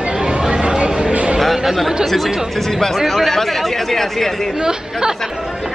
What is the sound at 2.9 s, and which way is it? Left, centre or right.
Speech, centre.